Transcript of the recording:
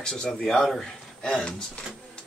Axis of the outer ends.